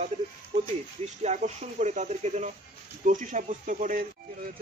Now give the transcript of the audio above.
তাদের প্রতি দৃষ্টি আকর্ষণ করে তাদেরকে যেন দোষী সাব্যস্ত করে।